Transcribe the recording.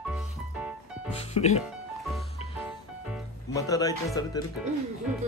ね、また来店されてるけど。